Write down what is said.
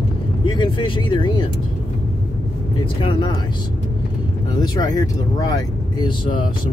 You can fish either end. It's kind of nice. This right here to the right is some